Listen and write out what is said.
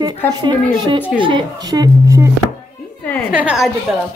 Pepsi to me is a 2. Shit, shit, shit. Ethan. I did that on.